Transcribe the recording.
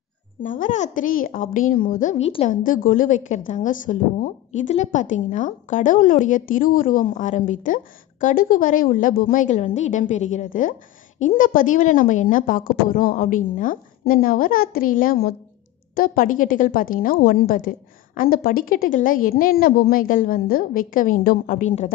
நவராத்திரி அப்படின்னும் போது வீட்டில் வந்து கொலு வைக்கிறதாங்க சொல்லுவோம். இதில் பார்த்தீங்கன்னா கடவுளுடைய திருவுருவம் ஆரம்பித்து கடுகு வரை உள்ள பொம்மைகள் வந்து இடம்பெறுகிறது. இந்த பதிவில் நம்ம என்ன பார்க்க போகிறோம் அப்படின்னா, இந்த நவராத்திரியில் மொத்த படிக்கட்டுகள் பார்த்திங்கன்னா 9. அந்த படிக்கட்டுகளில் என்னென்ன பொம்மைகள் வந்து வைக்க வேண்டும் அப்படின்றத.